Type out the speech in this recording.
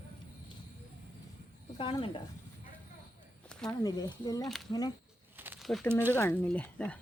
കാണുന്നുണ്ടോ? കാണുന്നില്ലേ? ഇതെല്ലാം ഇങ്ങനെ കെട്ടുന്നത് കാണുന്നില്ലേ? ഇതാ.